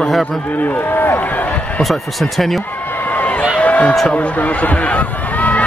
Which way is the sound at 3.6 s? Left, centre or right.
Left.